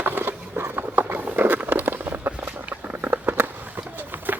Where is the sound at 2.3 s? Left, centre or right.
Right.